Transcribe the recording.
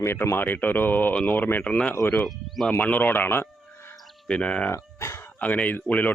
Metre മാറിയിട്ട് ഒരു 100 മീറ്ററിന് ഒരു മണ്ണ് റോഡാണ്. പിന്നെ അങ്ങനെ ഉള്ളിലോട്ട്.